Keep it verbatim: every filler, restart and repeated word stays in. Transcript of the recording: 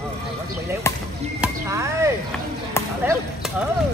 Hay quá, chuẩn bị liễu. Hay. Liễu. Ừ.